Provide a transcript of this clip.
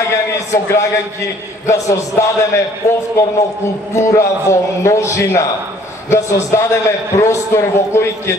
Граѓани и сограѓанки, да создадеме повторно култура во множина, да создадеме простор во кој ќе